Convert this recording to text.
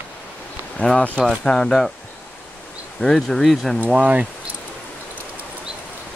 And also I found out there is a reason why.